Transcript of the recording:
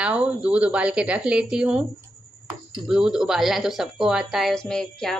आओ दूध उबाल के रख लेती हूँ। दूध उबालना तो सबको आता है, उसमें क्या।